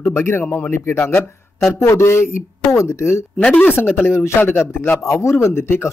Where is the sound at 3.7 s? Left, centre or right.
Left.